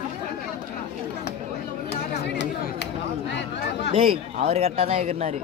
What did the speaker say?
டேய், அவர் கரெக்டாக தான் இருக்கிறாரு.